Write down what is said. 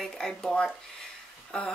Like, I bought